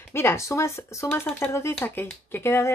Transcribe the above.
Mira, suma sacerdotisa que queda de